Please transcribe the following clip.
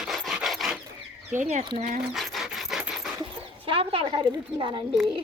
ఏం చేస్తున్నా? చేప తలకాయ రుబ్బుతున్నానండి.